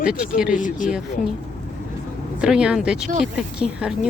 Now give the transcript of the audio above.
Точки рельєфні. Трояндочки такі гарні.